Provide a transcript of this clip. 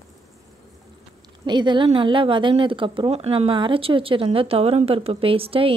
இதெல்லாம் நல்லா வதங்கினதுக்கப்புறம் நம்ம அரைச்சி வச்சுருந்த துவரம் பருப்பு பேஸ்ட்டை